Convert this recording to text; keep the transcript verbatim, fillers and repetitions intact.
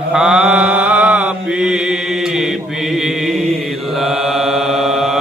Habibillah.